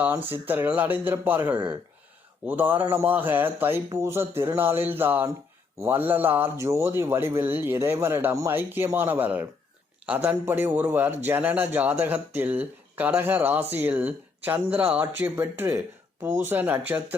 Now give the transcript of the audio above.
சித்தர்கள் அடைந்திருப்பார்கள். உதாரணமாக தைப்பூச திருநாளில்தான் வள்ளலார் ஜோதி வடிவில் இறைவனிடம் ஐக்கியமானவர். அதன்படி ஒருவர் ஜனன ஜாதகத்தில் கடக ராசியில் சந்திர ஆட்சி பெற்று பூச நட்சத்திர